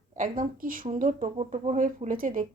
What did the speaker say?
একদম কি সুন্দর টোপর টোপর হয়ে ফুলেছে দেখতে।